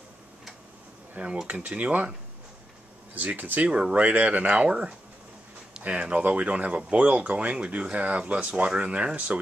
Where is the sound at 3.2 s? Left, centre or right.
Right.